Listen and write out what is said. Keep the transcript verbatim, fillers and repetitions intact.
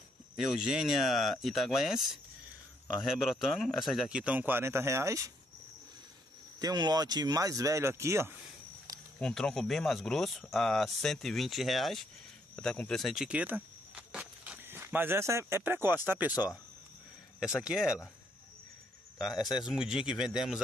Eugênia Itaguaense, ó, rebrotando. Essas daqui estão quarenta reais. Tem um lote mais velho aqui, ó, com um tronco bem mais grosso, a cento e vinte reais. Tá com preço na etiqueta. Mas essa é, é precoce, tá, pessoal? Essa aqui é ela, tá? Essas mudinhas que vendemos.